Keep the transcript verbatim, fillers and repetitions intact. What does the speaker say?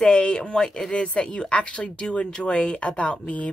Say and what it is that you actually do enjoy about me.